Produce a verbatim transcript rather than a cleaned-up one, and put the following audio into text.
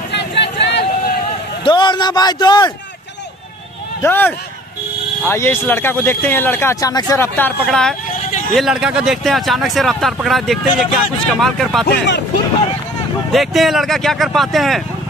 दौड़ ना भाई, दौड़ दौड़। आइए इस लड़का को देखते हैं, ये लड़का अचानक से रफ्तार पकड़ा है। ये लड़का को देखते हैं अचानक से रफ्तार पकड़ा है, देखते हैं ये क्या कुछ कमाल कर पाते हैं। देखते हैं लड़का क्या कर पाते हैं।